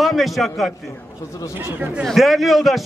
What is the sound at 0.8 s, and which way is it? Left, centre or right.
Speech, left.